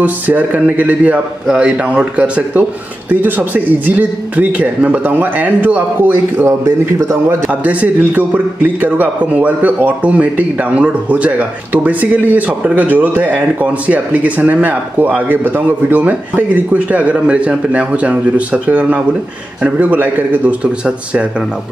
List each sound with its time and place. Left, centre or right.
0.0 s a man's voice: right
7.4 s speech: right